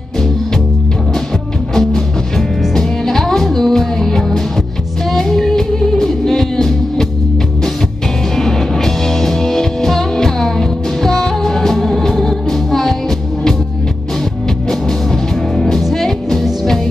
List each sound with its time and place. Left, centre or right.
1.8 s music: centre
8.4 s music: centre
15.5 s music: centre